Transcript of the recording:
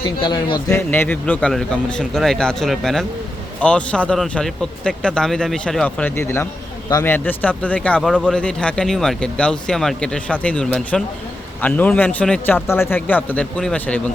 Pink কালারের মধ্যে navy blue কালারের কম্বিনেশন করা, এটা আঁচলের প্যানেল। অসাধারণ শাড়ি, প্রত্যেকটা দামি দামি শাড়ি অফারে দিয়ে দিলাম। তো আমি অ্যাড্রেসটা আপনাদেরকে আবারও বলে দিই, ঢাকা নিউ মার্কেট, গাউসিয়া মার্কেটের সাথেই নূর ম্যানশন। আর নূর ম্যানশনের চারতলায় থাকবে আপনাদের পূর্ণিমা শাড়ি এবং।